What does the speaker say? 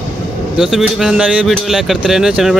दोस्तों वीडियो पसंद आ रही है वीडियो लाइक करते रहना, चैनल।